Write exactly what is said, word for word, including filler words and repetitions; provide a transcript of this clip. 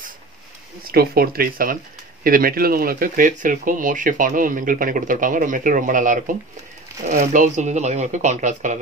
Two four three seven. இது material வந்து உங்களுக்கு கிரேப் சில்க்கும் மோஷிஃபானும் மிங்கிள் பண்ணி கொடுத்துருப்பாங்க. மெட்டீரியல் ரொம்ப நல்லாயிருக்கும். ப்ளவுஸ் வந்து இந்த மாதிரி உங்களுக்கு கான்ட்ராஸ்ட் கலர்.